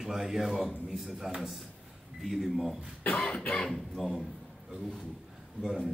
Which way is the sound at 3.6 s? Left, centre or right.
Centre.